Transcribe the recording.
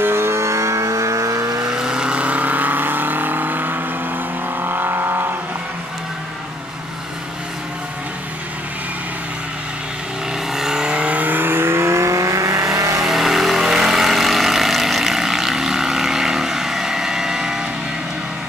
(no speech)